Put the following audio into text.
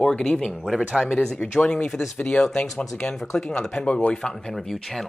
Or good evening, whatever time it is that you're joining me for this video. Thanks once again for clicking on the Penboy Roy Fountain Pen Review channel.